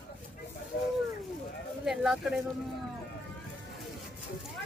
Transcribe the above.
Full ಎಲ್ಲ ಕಡೆನೂ.